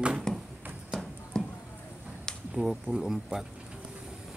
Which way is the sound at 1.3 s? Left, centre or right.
Centre.